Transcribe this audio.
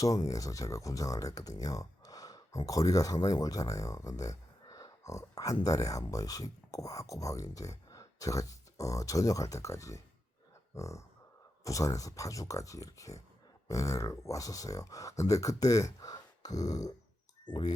곡성에서 제가 군생활을 했거든요. 그럼 거리가 상당히 멀잖아요. 근데 한 달에 한 번씩 꼬박꼬박 이제 제가 전역할 때까지 부산에서 파주까지 이렇게 면회를 왔었어요. 근데 그때 그 우리.